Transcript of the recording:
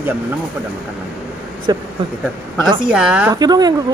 Jam 6 aku udah makan lagi. Siap. Gitu. Makasih ya. Terakhir dong yang.